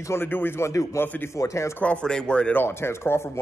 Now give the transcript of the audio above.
He's going to do what he's going to do. 154. Terence Crawford ain't worried at all. Terence Crawford